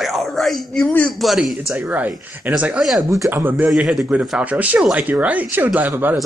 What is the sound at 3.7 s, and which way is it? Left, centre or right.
Speech, centre.